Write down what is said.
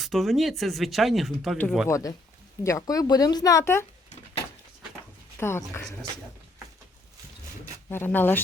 Стороні це звичайні ґрунтові води. Води. Дякую, будемо знати. Так. Зараз.